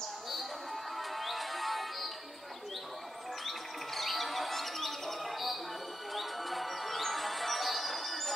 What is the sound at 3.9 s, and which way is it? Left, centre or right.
Bird, centre.